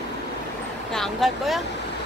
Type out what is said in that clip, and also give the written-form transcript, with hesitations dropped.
야, 안 갈 거야?